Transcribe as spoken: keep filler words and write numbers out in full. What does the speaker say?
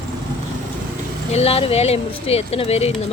எல்லோரும் வேலையை முடிச்சுட்டு எத்தனை பேர் இந்த.